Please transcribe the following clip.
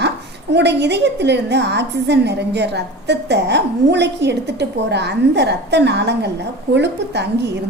உங்களோட இதயத்திலிருந்து ஆக்சிஜன் நிறைஞ்ச ரத்தத்தை மூளைக்கு எடுத்துகிட்டு போகிற அந்த ரத்த நாளங்களில் கொழுப்பு தங்கி.